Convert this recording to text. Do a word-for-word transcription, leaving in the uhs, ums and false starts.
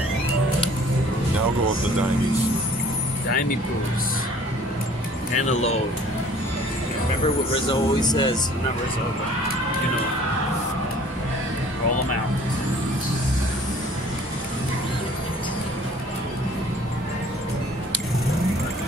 Now go with the Daimies. Daimi pools. And a load. Remember what Rizzo always says. Not Rizzo, but you know. Roll them out.